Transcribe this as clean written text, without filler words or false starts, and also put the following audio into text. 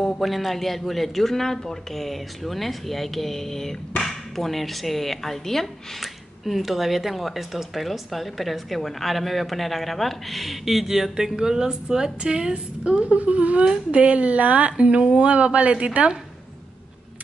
Poniendo al día el bullet journal porque es lunes y hay que ponerse al día. Todavía tengo estos pelos, ¿vale? Pero es que bueno, ahora me voy a poner a grabar y ya tengo los swatches de la nueva paletita.